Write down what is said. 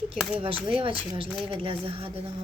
Наскільки ви важлива чи важливі для загаданого.